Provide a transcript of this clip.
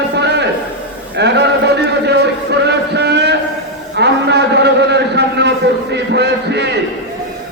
পরে 11 দলীয় যে ঐক্য রয়েছে, আমরা জনগণের সামনে উপস্থিত হয়েছি।